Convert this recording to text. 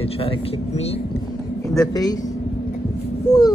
Trying to kick me in the face? Woo!